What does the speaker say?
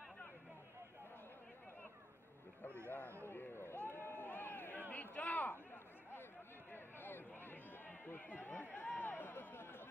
Lo está abrigando, Diego. ¡Micha! Todo el culo, ¿eh?